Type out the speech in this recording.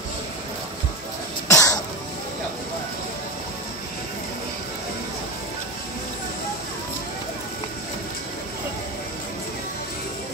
(no speech)